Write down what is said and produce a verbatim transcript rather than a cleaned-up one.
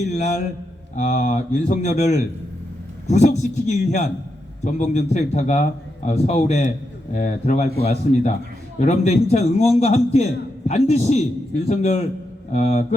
날 아, 윤석열을 구속시키기 위한 전봉준 트랙터가 어, 서울에 에, 들어갈 것 같습니다. 여러분들의 힘찬 응원과 함께 반드시 윤석열 어,